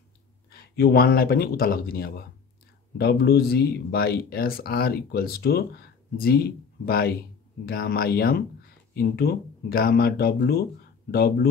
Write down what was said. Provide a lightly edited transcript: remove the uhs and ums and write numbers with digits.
यो वानलाई पनि उता लगिदिने। अब WG by SR equals to G by gamma M into gamma W W।